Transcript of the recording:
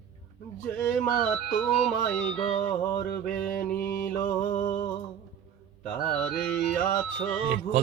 যে মা তোমায় গর্বে নিল, তারে আছো।